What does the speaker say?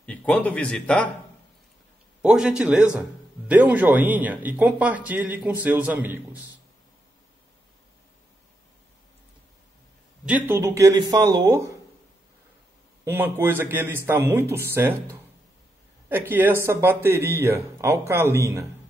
E quando visitar, por gentileza, dê um joinha e compartilhe com seus amigos. De tudo o que ele falou, uma coisa que ele está muito certo é que essa bateria alcalina